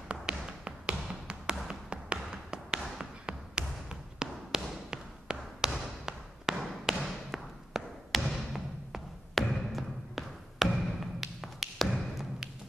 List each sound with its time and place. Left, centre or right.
0.1 s music: centre
3.0 s basketball bounce: centre